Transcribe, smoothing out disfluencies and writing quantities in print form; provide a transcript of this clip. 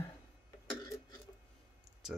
За.